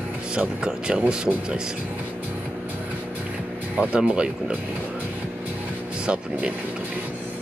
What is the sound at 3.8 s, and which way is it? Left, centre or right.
Speech, right.